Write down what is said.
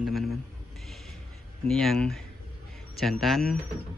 Teman-teman. Ini yang jantan.